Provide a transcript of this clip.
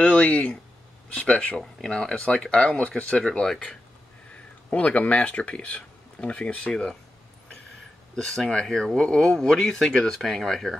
Really special, you know. It's like, I almost consider it like almost like a masterpiece. I don't know if you can see this thing right here. What do you think of this painting right here?